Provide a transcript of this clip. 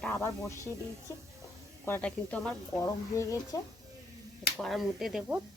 আবার বসিয়ে দিয়েছি। কড়াটা কিন্তু আমার গরম হয়ে গেছে। কড়ার মধ্যে দেব।